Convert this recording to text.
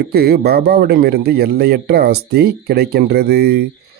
பாபாவிடமிருந்து எல்லையற்ற ஆஸ்தி கிடைக்கின்றது.